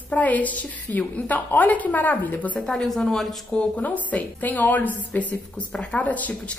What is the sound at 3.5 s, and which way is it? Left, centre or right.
A woman's voice, left.